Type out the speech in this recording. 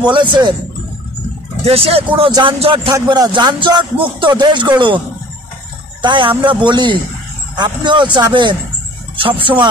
বলেছেন দেশে কোনো যানজট থাকবে না, যানজট মুক্ত দেশ গড়ুন। তাই আমরা বলি, আপনিও চাবেন সবসময়।